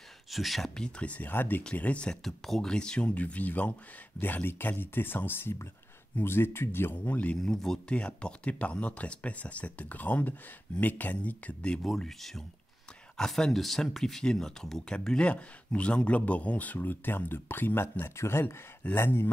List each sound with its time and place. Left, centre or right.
0.3 s speech: centre
0.7 s speech: centre
1.0 s speech: left
1.3 s speech: left
1.8 s speech: left
2.2 s speech: centre; by 7.0 s left
7.1 s speech: left
7.3 s speech: centre
7.9 s speech: left
11.8 s speech: centre; by 17.8 s left
18.0 s speech: left
18.9 s speech: left